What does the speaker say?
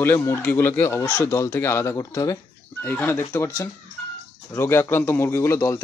হলে মুরগিগুলোকে অবশ্যই দল থেকে আলাদা করতে হবে। এইখানে দেখতে পাচ্ছেন রোগে আক্রান্ত মুরগিগুলো দল।